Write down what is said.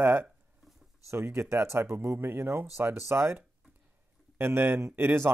That. So you get that type of movement, you know, side to side. And then it is on.